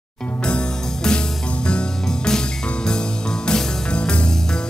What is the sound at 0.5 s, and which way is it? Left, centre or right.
Music, centre.